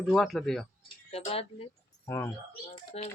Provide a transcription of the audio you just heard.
वाटलं ते. त्या बादलीत. हा.